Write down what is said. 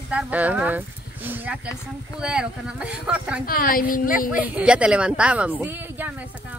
Estar boca abajo. Y mira que el zancudero que no me dejó tranquila. Ay, mi niña. Ya te levantaban, vos. Sí, ya me sacaban.